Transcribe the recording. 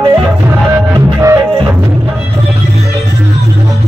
(no speech)